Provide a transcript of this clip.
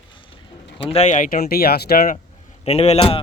Hyundai i20 Asta 2000.